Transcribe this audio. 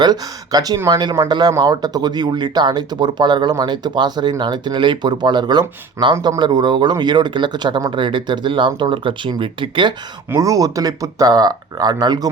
கட்சியின் மாநில, மண்டல, மாவட்ட, தொகுதி உள்ளிட்ட அனைத்து பொறுப்பாளர்களும், அனைத்து பாசறையின் அனைத்து நிலை பொறுப்பாளர்களும், நாம் தமிழர் உறவுகளும் ஈரோடு கிழக்கு சட்டமன்ற இடைத்தேர்தலில் நாம் தமிழர் கட்சியின் வெற்றிக்கு முழு ஒத்துழைப்பு நல்கும்.